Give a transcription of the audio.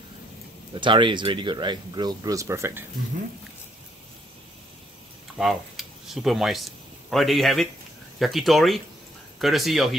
The tare is really good, right? Grill's perfect. Mm-hmm. Wow, super moist. All right, there you have it. Yakitori, courtesy of